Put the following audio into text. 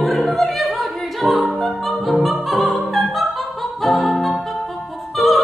La mia vagheggia.